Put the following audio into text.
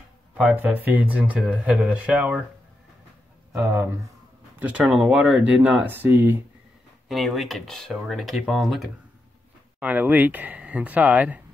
Pipe that feeds into the head of the shower. Just turned on the water. I did not see any leakage, so we're gonna keep on looking. Find a leak inside.